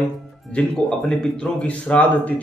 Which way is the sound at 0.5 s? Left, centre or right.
Centre.